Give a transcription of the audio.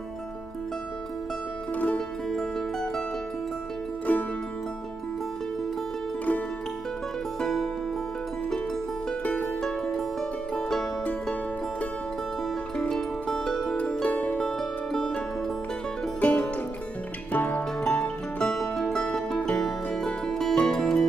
(no speech)